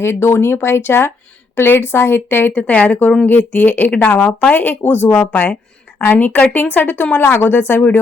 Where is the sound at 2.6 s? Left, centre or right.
Centre.